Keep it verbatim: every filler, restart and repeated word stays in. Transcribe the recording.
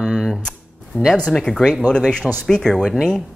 Nevs would make a great motivational speaker, wouldn't he?